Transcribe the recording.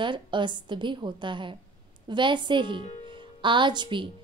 अस्त भी होता है। वैसे ही आज भी।